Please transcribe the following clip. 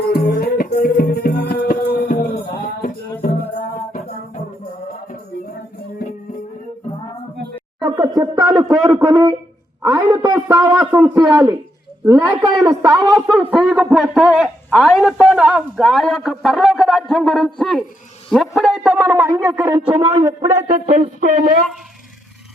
యొక్క చిత్తాన్ని కోరుకుని ఆయనతో సావాసం చేయాలి. లేక ఆయన సావాసం చేయకపోతే ఆయనతో ఆ యొక్క పరలోక రాజ్యం గురించి ఎప్పుడైతే మనం అంగీకరించమో, ఎప్పుడైతే తెలుసుకోమో.